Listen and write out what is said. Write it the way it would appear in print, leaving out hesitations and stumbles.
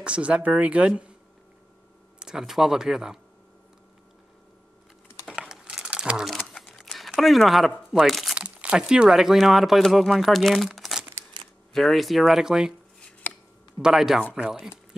Is that very good? It's got a 12 up here, though. I don't know. I don't even know how to, like, I theoretically know how to play the Pokemon card game. Very theoretically. But I don't, really.